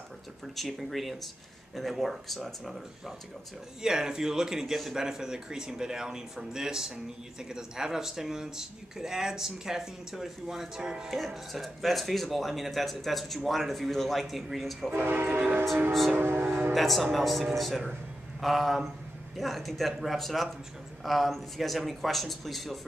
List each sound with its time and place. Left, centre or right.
0.6 s speech: centre
3.8 s speech: centre
11.1 s speech: centre
14.9 s train horn: right
15.9 s speech: centre